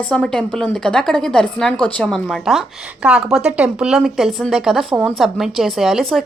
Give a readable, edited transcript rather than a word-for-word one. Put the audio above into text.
స్వామి temple ఉంది కదా, అక్కడికి దర్శనానికి వచ్చామన్నమాట. కాకపోతే టెంపుల్లో మీకు తెలిసిందే కదా, ఫోన్ సబ్మిట్ చేసేయాలి. సో.